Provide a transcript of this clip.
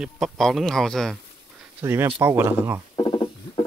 你包包恁好噻，这里面包裹的很好。